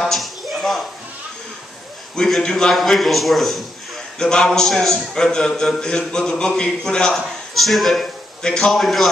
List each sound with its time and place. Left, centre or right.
0.0 s a sound: centre
2.1 s a man's voice: centre
4.2 s a man's voice: centre